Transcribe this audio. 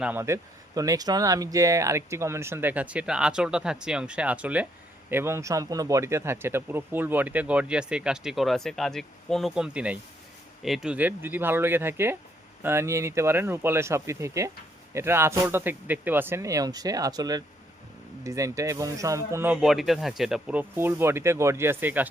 আমাদের। তো next one আমি যে আরেকটি কম্বিনেশন দেখাচ্ছি, এটা আঁচলটা থাকছে এই অংশে, আঁচলে এবং সম্পূর্ণ বডিতে থাকছে। এটা পুরো ফুল বডিতে গর্জিয়াস এই কাজটি করা আছে, কাজে কোনো কমতি নাই, A to Z। যদি ভালো লেগে থাকে নিয়ে নিতে পারেন রূপালয় শপটি থেকে। এটার আঁচলটা দেখতে পাচ্ছেন এই অংশে আঁচলের ডিজাইনটা এবং সম্পূর্ণ বডিতে থাকছে, এটা পুরো ফুল বডিতে গর্জিয়াস এই কাজটি।